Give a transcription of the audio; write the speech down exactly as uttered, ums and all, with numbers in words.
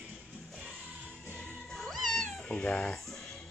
Да.